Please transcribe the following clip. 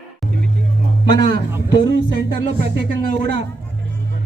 మన తొర్రూరు సెంటర్లో ప్రత్యేకంగా కూడా.